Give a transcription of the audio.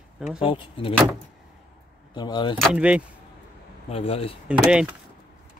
Bolt in the bin. Don't know what that is. In the bin. Whatever that is. In the bin.